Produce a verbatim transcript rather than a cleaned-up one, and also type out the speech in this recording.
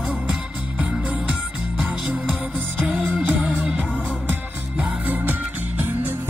Embrace passion with a stranger. Laughing in the